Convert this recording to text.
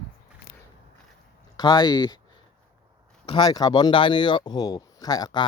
ค่ายคาร์บอนได้นี่ก็โอ้โหค่ายอากาศ